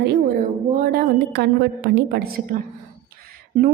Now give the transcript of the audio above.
ஒரு வேர்டாக வந்து கன்வெர்ட் பண்ணி படிச்சுக்கலாம்.